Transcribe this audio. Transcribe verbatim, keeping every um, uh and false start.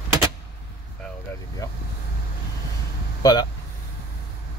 Regardez bien. Voilà.